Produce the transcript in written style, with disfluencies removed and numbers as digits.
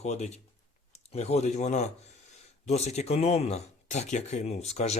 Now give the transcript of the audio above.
Виходить вона досить економна, так як, ну, скажімо,